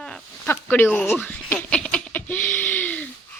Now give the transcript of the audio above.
પકડ્યો.